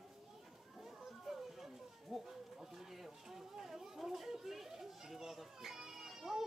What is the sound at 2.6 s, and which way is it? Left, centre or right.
Chatter, centre.